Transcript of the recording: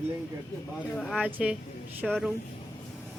તો આ છે શોરૂમ.